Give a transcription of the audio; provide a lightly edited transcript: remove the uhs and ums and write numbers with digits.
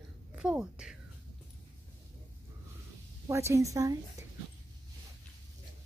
Fort. What's inside?